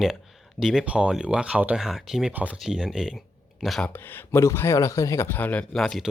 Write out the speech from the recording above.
เนี่ยดีไม่พอหรือว่าเขาต่างหากที่ไม่พอสักทีนั่นเองนะครับ มาดูไพ่ oracle ให้กับชาวราศีตุ